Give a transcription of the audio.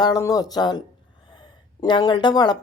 എന്താണെന്ന് വച്ചാൽ ഞങ്ങളുടെ.